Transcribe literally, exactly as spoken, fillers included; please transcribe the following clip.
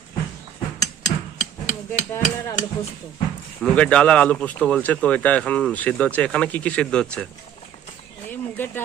মুগের ডাল আর আলু পোস্ত। মুগের ডাল আর আলু পোস্ত বলছে। তো এটা এখন সিদ্ধ হচ্ছে। এখানে কি কি সিদ্ধ হচ্ছে? এই মুগের ডাল।